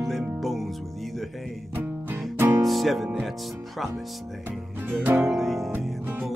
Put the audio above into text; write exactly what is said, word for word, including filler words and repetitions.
Them bones with either hand. Seven, that's the promised land. Early in the morning.